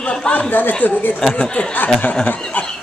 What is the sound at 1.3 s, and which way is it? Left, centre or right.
Speech, left.